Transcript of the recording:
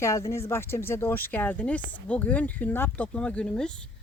Geldiniz, bahçemize de hoş geldiniz. Bugün hünnap toplama günümüz.